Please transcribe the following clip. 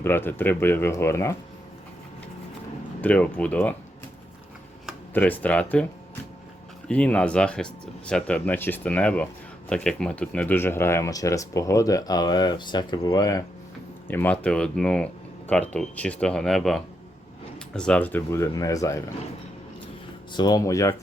Брати три бойових горна, три опудала, три страти і на захист взяти одне чисте небо, так як ми тут не дуже граємо через погоди, але всяке буває, і мати одну карту чистого неба завжди буде не зайвим. В цілому, як